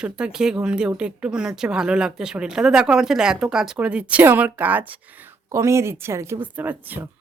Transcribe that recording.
ওষুধটা খেয়ে ঘুম দিয়ে উঠে একটু মনে হচ্ছে ভালো লাগছে শরীরটা। তো দেখো আমার ছেলে এত কাজ করে দিচ্ছে, আমার কাজ কমিয়ে দিচ্ছে আর কি, বুঝতে পারছো?